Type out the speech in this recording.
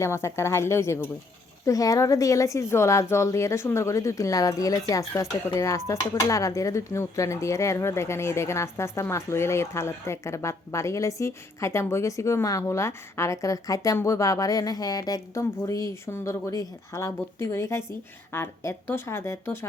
মাছ একবারে হাইলে অই যাইবো গই। তো হেররে দিয়ে লাইছি জল, আর জল দিয়েরে সুন্দর গরি দুই তিন লাড়া দিয়ে লাইছি আস্তে আস্তে গরি, আস্তে আস্তে গরি লাড়া দিয়েরে দুই তিন উতরানি দিয়েরে এরপরে দেখেন, এই দেখেন আস্তে আস্তে মাছ লইয়ে লাই থালাতে এক্কারে ভাত বাড়ি গেলেছি, খাইতাম বই গেছি গই মা হোলা, আর এক্কারে খাইতাম বই বাবারে এনে হেড একদম ভরি সুন্দর গরি থালা ভর্তি গরি খাইছি। আর এত স্বাদ, এত স্বাদ।